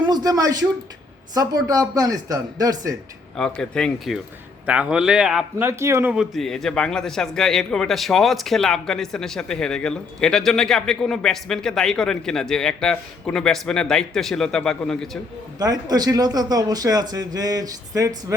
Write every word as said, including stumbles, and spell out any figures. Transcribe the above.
Muslim, I should support Afghanistan. That's it. Okay, thank you. তাহলে আপনার কি অনুভূতি, এই যে বাংলাদেশ আজকে এরকম একটা সহজ খেলা আফগানিস্তানের সাথে হেরে গেল, এটার জন্য কি আপনি কোনো ব্যাটসম্যানকে দায়ী করেন কিনা, যে একটা কোনো ব্যাটসম্যানের দায়িত্বশীলতা বা কোনো কিছু? দায়িত্বশীলতা তো অবশ্যই আছে, যে সেটস।